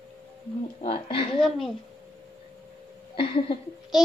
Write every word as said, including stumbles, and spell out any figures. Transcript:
What? Yummy.